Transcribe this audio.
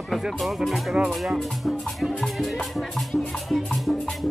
311 me han quedado ya.